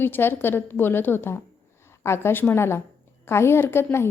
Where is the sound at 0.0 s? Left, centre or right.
Left.